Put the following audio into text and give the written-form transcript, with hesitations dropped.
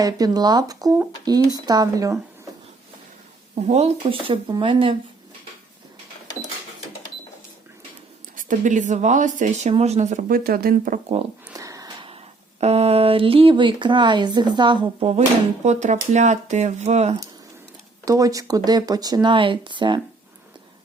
Під лапку і ставлю голку, щоб у мене стабілізувалося і ще можна зробити один прокол. Лівий край зигзагу повинен потрапляти в точку, де починається.